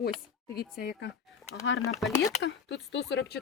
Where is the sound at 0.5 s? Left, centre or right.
Left.